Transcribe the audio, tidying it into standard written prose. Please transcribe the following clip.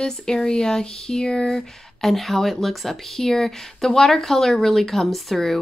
This area here and how it looks up here. The watercolor really comes through.